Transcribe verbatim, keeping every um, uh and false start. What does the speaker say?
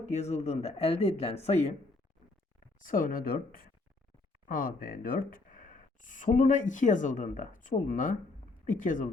Yazıldığında elde edilen sayı sağına dört, A B dört, soluna iki yazıldığında, soluna iki yazıldığında.